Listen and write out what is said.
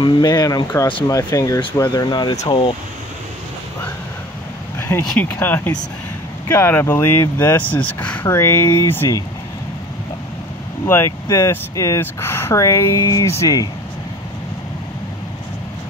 Man, I'm crossing my fingers whether or not it's whole. You guys gotta believe this is crazy. Like, this is crazy.